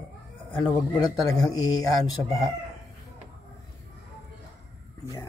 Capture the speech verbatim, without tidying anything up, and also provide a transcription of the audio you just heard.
Ano, wag mo lang talagang i-ano sa baha. Yan.